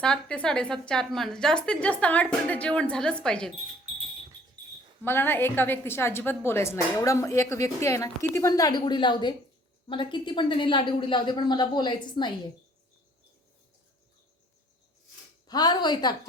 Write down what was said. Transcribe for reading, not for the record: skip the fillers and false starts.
7 ते 7:30च्या आत माणूस, जास्तीत जास्त 8पर्यंत जेवण झालंच पाहिजे. मला ना एका व्यक्तीशी अजिबात बोलायचं नाही. एवढा एक व्यक्ती आहे ना, किती पण लाडीगुडी लावू दे मला, किती पण त्याने लाडीगुडी लावू दे, पण मला बोलायचंच नाही आहे. फार वैताग.